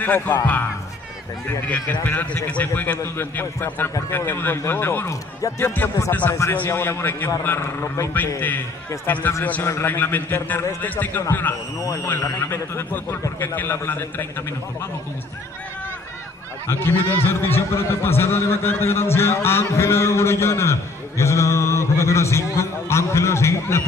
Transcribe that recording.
Copa. Tendría que esperarse que se juegue todo el tiempo extra porque aquello del gol de oro ya tiempo desapareció y ahora hay que jugar los 20 que estableció el reglamento interno de este campeonato, no el reglamento de fútbol, porque aquí él habla de 30 minutos. Vamos con usted. Aquí viene el servicio, pelota pasada, le va a caer de ganancia Ángela Orellana. Es la jugadora 5, Ángela, sí, la